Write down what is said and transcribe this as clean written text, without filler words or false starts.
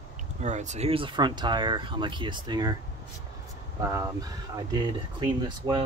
Alright, so here's the front tire on my Kia Stinger. I did clean this well.